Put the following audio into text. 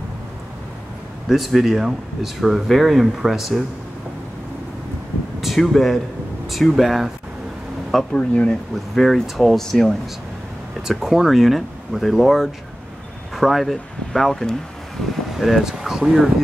This video is for a very impressive 2-bed, 2-bath upper unit with very tall ceilings. It's a corner unit with a large private balcony. It has clear view.